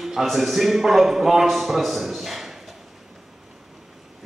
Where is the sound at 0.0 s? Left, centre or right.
Centre.